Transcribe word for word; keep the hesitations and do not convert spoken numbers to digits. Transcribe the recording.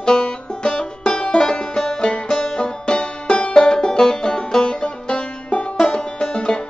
(no speech)